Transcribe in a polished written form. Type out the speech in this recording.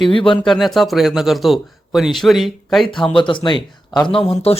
TV बंद करण्याचा प्रयत्न करतो, पण ईश्वरी काही थांबतच नाही. अर्णव म्हणतो.